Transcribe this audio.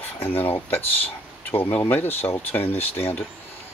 And then that's 12 millimeters, so I'll turn this down to